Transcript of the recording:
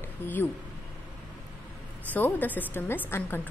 U. So the system is uncontrollable.